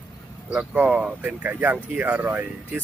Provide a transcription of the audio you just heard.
แล้วก็เป็นไก่ย่างที่อร่อยที่